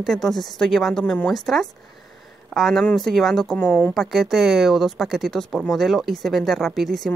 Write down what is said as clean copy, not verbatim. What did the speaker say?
Entonces estoy llevándome muestras. Nada más me estoy llevando como un paquete o dos paquetitos por modelo y se vende rapidísimo.